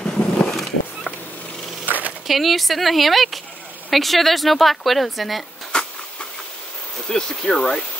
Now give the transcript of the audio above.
Can you sit in the hammock? Make sure there's no black widows in it. This is secure, right?